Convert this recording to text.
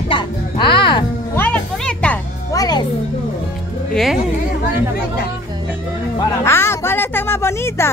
Ah. ¿Cuál es bonita? ¿Cuál es? ¿Qué? Ah, ¿cuál está más bonita?